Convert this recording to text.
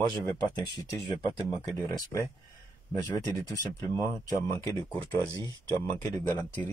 Moi, je ne vais pas t'insulter, je ne vais pas te manquer de respect, mais je vais te dire tout simplement, tu as manqué de courtoisie, tu as manqué de galanterie.